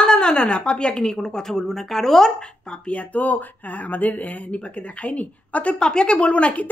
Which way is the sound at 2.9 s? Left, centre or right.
Left.